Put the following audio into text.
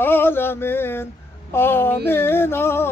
Aləmin. Amin.